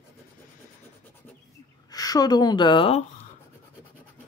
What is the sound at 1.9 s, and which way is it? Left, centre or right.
A woman's voice, centre.